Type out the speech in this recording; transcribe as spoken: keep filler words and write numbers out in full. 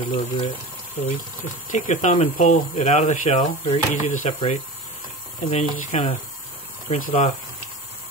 A little bit. So we just take your thumb and pull it out of the shell. Very easy to separate. And then you just kind of rinse it off.